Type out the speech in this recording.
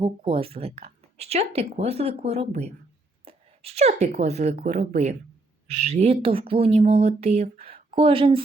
Козлика. Що ти, козлику, робив? Що ти, козлику, робив? Жито в клуні молотив, кожен.